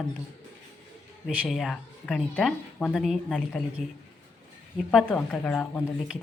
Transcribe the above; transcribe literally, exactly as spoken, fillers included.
ಒಂದು ವಿಷಯ ಗಣಿತ ಒಂದನೇ ನಲಿಕಲಿಗೆ ಇಪ್ಪತ್ತು ಅಂಕಗಳ ಒಂದು ಲಿಖಿತ.